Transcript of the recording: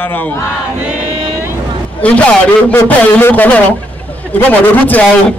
Rárá o. Ìjà ààrẹ mo bẹ̀ yín lórúkọ Ọlọ́run ìmọ̀mọ̀dọ́dún tí a o.